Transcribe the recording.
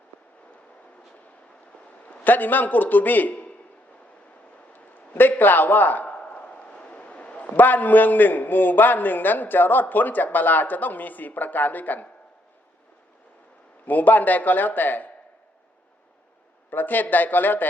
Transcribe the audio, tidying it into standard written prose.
ท่านอิหม่ามกุรตุบี ได้กล่าวว่า บ้านเมืองหนึ่งหมู่บ้านหนึ่งนั้นจะรอดพ้นจากบาลาจะต้องมีสี่ประการด้วยกัน หมู่บ้านใดก็แล้วแต่ ประเทศใดก็แล้วแต่